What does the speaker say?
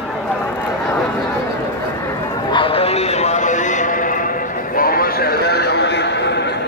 खत्म दी जमात है जी मोहम्मद शहजाद।